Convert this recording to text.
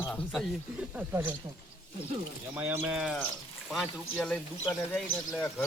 એમાં અમે 5 રૂપિયા લઈને દુકાને જઈને એટલે.